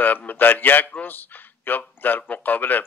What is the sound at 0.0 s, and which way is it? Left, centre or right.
Speech, left.